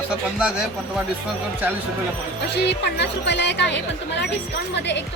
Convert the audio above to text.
असं 50 आहे, पण तुम्हाला डिस्काउंट करून 40 रुपयाला पडेल. अशी ही 50 रुपयाला एक आहे, पण तुम्हाला डिस्काउंटमध्ये एक.